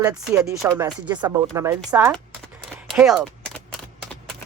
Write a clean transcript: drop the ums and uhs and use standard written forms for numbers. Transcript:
Let's see additional messages about naman sa health.